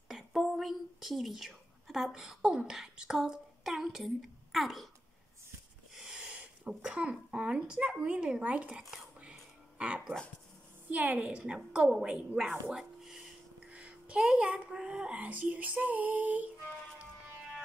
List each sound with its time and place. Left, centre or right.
0.1 s a woman's voice: centre
5.9 s a sound: centre
6.8 s speech: centre
9.2 s a sound: centre
10.9 s speech: right
13.7 s speech: centre